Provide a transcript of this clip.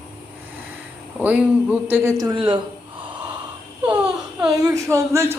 ওই ঘুম থেকে তুললো। এখন সন্ধ্যা।